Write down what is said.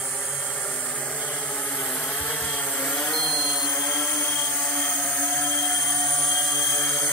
(no speech)